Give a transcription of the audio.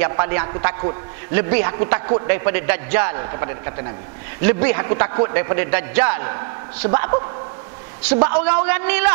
Yang paling aku takut, lebih aku takut daripada Dajjal, kepada kata Nabi. Lebih aku takut daripada Dajjal. Sebab apa? Sebab orang-orang ni lah.